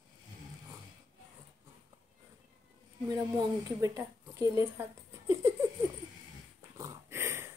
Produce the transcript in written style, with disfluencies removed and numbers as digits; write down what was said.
मेरा मोंकी बेटा केले खाते।